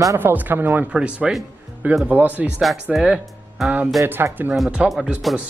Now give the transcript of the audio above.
Manifold's coming along pretty sweet. We've got the velocity stacks there. They're tacked in around the top. I've just put a